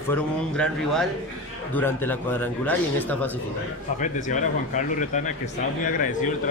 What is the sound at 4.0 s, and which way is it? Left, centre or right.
Speech, left.